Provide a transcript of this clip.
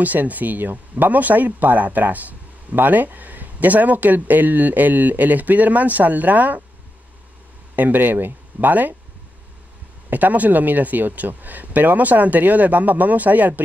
Sencillo. Vamos a ir para atrás, ¿vale? Ya sabemos que el Spider-Man saldrá en breve, ¿vale? Estamos en 2018. Pero vamos al anterior del Batman, vamos a ir al